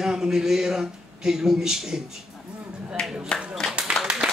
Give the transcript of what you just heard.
Siamo nell'era dei lumi spenti.